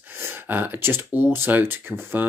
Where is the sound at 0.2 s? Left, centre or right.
Right.